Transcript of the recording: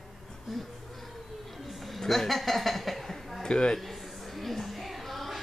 Good. Good.